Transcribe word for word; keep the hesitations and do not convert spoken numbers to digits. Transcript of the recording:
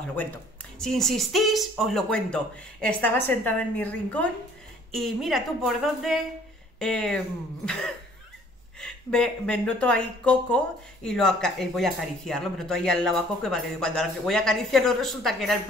Os lo cuento. Si insistís, os lo cuento. Estaba sentada en mi rincón y mira tú por dónde... Eh, me, me noto ahí Coco y lo voy a acariciarlo. Me noto ahí al lado a Coco y cuando voy a acariciarlo resulta que era el